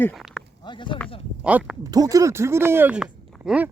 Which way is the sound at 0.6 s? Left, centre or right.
Centre.